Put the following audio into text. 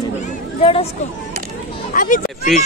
जड़स को अभी। फिश।